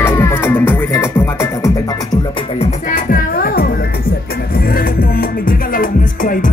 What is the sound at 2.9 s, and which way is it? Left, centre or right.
Music, left.